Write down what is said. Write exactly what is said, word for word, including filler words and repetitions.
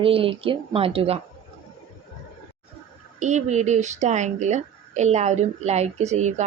ലേക്ക് മാറ്റുക. ഈ വീഡിയോ ഇഷ്ടമായെങ്കിൽ എല്ലാവരും ലൈക്ക് ചെയ്യുക.